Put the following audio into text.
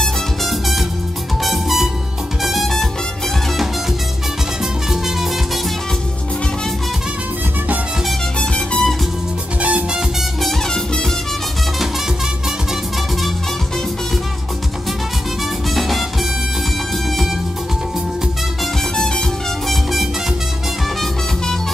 (no speech)